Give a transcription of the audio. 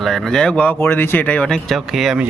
লাগে না। যাই হোক, বাবা করে দিয়েছে, এটাই অনেক। যাও খেয়ে আমি।